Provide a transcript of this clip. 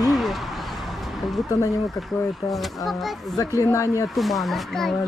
Как будто на него какое-то заклинание тумана.